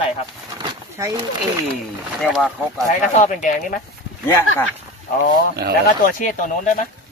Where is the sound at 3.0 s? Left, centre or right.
Left.